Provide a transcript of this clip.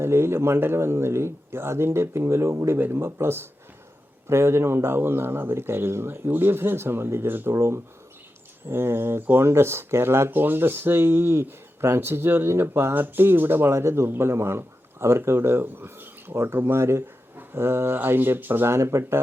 നിലയിൽ, മണ്ഡലം എന്ന നിലയിൽ അതിന്റെ പിൻബലവും കൂടി വരുമ്പോൾ പ്ലസ് പ്രയോജനം ഉണ്ടാവുമെന്നാണ് അവർ കരുതുന്നത്. UDFിനെ സംബന്ധിച്ചിടത്തോളം കോൺഗ്രസ്, കേരള കോൺഗ്രസ്, ഈ ഫ്രാൻസിസ് ജോർജിന്റെ പാർട്ടി ഇവിടെ വളരെ ദുർബലമാണ്. അവർക്കിവിടെ വോട്ടർമാർ അതിന്റെ പ്രധാനപ്പെട്ട